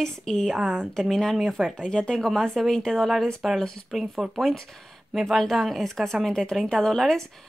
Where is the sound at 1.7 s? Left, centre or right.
Left.